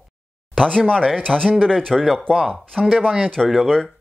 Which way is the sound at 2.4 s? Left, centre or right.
Centre.